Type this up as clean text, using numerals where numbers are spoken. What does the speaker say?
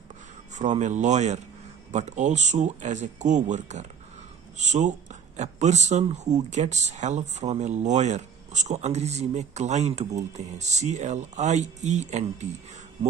From a lawyer but also as a co-worker. So a person who gets help from a lawyer, उसको अंग्रेजी में client बोलते हैं, CLIENT।